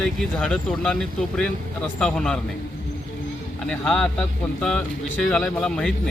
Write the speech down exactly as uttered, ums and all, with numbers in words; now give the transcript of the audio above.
आहे की झाडं तोडणार नाही तोपर्यंत रस्ता होणार नाही आणि हा आता कोणता विषय झाला आहे मला माहीत नाही.